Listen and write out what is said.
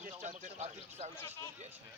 A ty pisałeś, że 70.